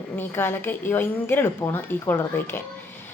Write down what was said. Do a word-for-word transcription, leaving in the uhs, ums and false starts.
നീക്കാനൊക്കെ ഭയങ്കര എളുപ്പമാണ് ഈ കോളർ തയ്ക്കാൻ.